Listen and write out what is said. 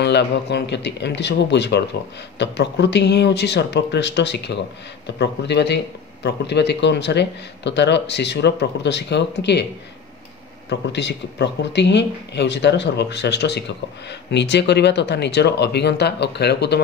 ଲାଭ, କ'ଣ କ୍ଷତି, ଏମିତି ସବୁ ବୁଝିପାରୁଥିବ। ତ ପ୍ରକୃତି ହିଁ ହେଉଛି ସର୍ବଶ୍ରେଷ୍ଠ ଶିକ୍ଷକ। ତ ପ୍ରକୃତିବାଦୀଙ୍କ ଅନୁସାରେ ତ ତା'ର ଶିଶୁର ପ୍ରକୃତ ଶିକ୍ଷକ କିଏ? ପ୍ରକୃତି ହିଁ ହେଉଛି ତା'ର ସର୍ବଶ୍ରେଷ୍ଠ ଶିକ୍ଷକ। ନିଜେ କରିବା ତଥା ନିଜର ଅଭିଜ୍ଞତା ଓ ଖେଳକୁଦ।